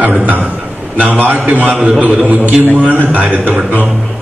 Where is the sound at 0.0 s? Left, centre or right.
Right.